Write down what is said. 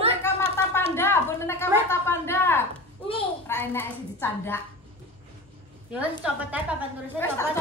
Boneka mata panda, boneka mata panda. Nih. Ra enak sih dicandak. Ya wis copot ae papan tulisnya copot.